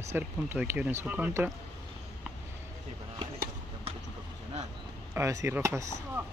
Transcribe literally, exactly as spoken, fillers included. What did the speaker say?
Tercer punto de quiebre en su contra. A ver si Rojas.